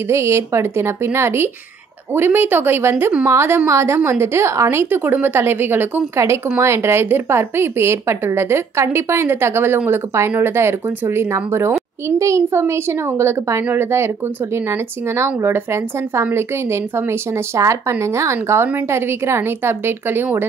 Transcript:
இது ஏற்படுத்தின பின்னாடி உரிமை தொகை வந்து மாதம் மாதம் வந்துட்டு அனைத்து குடும்ப தலைவிகளுக்கும் கிடைக்குமா என்ற எதிர்பார்ப்பு இப்போ ஏற்பட்டுள்ளது. கண்டிப்பாக இந்த தகவல் உங்களுக்கு பயனுள்ளதாக இருக்கும்னு சொல்லி நம்புகிறோம். இந்த இன்ஃபர்மேஷனை உங்களுக்கு பயனுள்ளதாக இருக்கும்னு சொல்லி நினச்சிங்கன்னா உங்களோட ஃப்ரெண்ட்ஸ் அண்ட் ஃபேமிலிக்கும் இந்த இன்ஃபர்மேஷனை ஷேர் பண்ணுங்கள். அண்ட் கவர்மெண்ட் அறிவிக்கிற அனைத்து அப்டேட்களையும் உடனே.